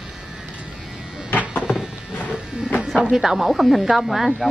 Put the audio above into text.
Sau khi tạo mẫu không thành công hả?